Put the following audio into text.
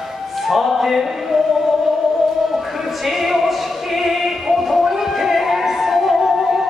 さても口惜しきことにて。